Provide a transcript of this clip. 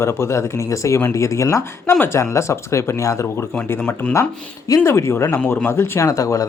வரப்போகுது. அதுக்கு நீங்கள் செய்ய வேண்டியது எல்லாம் நம்ம சேனலை சப்ஸ்கிரைப் பண்ணி ஆதரவு கொடுக்க வேண்டியது மட்டும்தான். இந்த வீடியோவில் நம்ம ஒரு மகிழ்ச்சியான தகவலை.